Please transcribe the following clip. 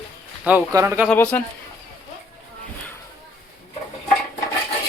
हो, करंट कसा बसन?